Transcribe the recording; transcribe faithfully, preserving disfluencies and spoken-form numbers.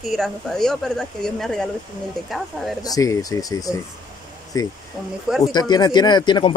Y gracias a Dios, ¿verdad? Que Dios me ha regalado esta humilde casa, ¿verdad? Sí, sí, sí, pues, sí. Sí. Con mi fuerza. Usted tiene, tiene, tiene compañeros.